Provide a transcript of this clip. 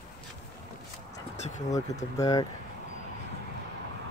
Take a look at the back.